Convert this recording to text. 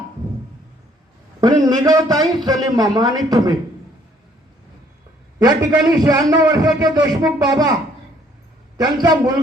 म्हणजे निगळताई, सलीम मामा आणि तुम्ही. या ठिकाणी 96 वर्षाचे देशमुख बाबा, त्यांचा मुलगा.